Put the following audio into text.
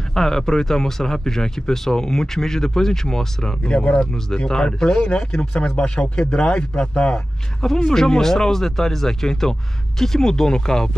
Ah, aproveitar e mostrar rapidinho aqui, pessoal. O multimídia depois a gente mostra Ele agora nos tem o detalhes. CarPlay, né? Que não precisa mais baixar o Q-Drive pra tá. Ah, vamos já mostrar os detalhes aqui, ó. Então, o que que mudou no carro,